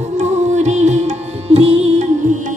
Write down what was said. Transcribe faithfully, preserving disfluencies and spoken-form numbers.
মোরে।